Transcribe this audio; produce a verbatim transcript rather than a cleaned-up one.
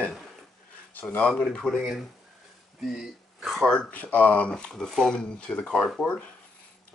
So now I'm gonna be putting in the card, um, the foam into the cardboard.